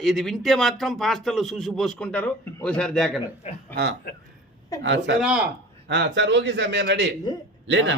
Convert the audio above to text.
ఇది వింటే మాత్రం పాస్టర్లు చూసి పోసుకుంటారు. ఒకసారి దేకండి. Sir. ఓకేనా? Sir, okay sir, మేము రెడీ. లేదా?